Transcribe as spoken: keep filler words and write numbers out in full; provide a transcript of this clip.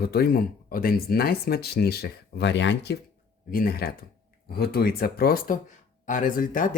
Готуємо один з найсмачніших варіантів вінегрету. Готується просто, а результат